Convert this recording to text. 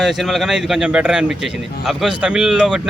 సినిమాల కన్నా ఇది కొంచెం బెటర్ అనిపించేసింది. అఫ్కోర్స్ తమిళ్లో కొట్టిన.